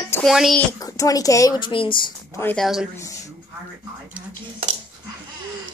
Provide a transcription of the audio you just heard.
20K, which means 20,000.